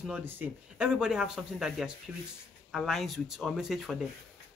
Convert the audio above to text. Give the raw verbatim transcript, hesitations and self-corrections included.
Not the same. Everybody have something that their spirit aligns with or message for them.